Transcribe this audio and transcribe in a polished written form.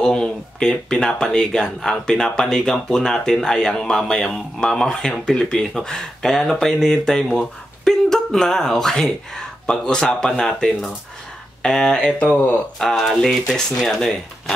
Pinapanigan. Ang pinapanigan po natin ay ang mamamayang Pilipino. Kaya ano pa hinihintay mo? Pindot na, okay. Pag-usapan natin, no. Ito, latest ni ano eh.